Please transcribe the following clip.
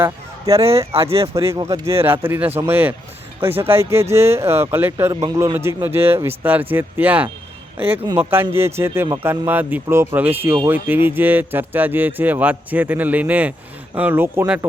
ત્યારે આજે ફરી એક વખત જે રાત્રિના સમયે કહી શકાય કે જે કલેક્ટર બંગલો નજીકનો જે વિસ્તાર છે ત્યાં એક મકાન જે છે તે મકાનમાં દીપડો પ્રવેશ્યો હોય તેવી જે ચર્ચા જે છે, વાત છે, તેને લઈને લોકોના.